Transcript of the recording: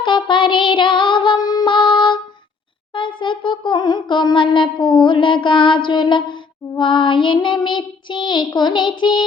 పరిరావమ్మ. పసుపు కుంకుమల పూల గాజుల వాయనమిచ్చి కొలిచి.